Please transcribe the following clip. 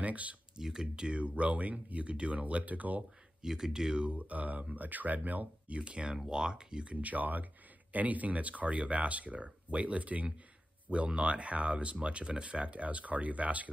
You could do rowing, you could do an elliptical, you could do a treadmill, you can walk, you can jog, anything that's cardiovascular. Weightlifting will not have as much of an effect as cardiovascular.